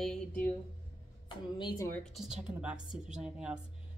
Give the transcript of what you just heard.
They do some amazing work. Just checking the box to see if there's anything else.